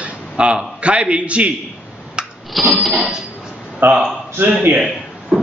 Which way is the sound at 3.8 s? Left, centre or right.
Right.